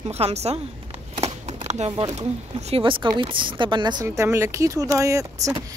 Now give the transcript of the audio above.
ب5. ده برضو في بسكويت تبع الناس اللي بتعمل keto diet.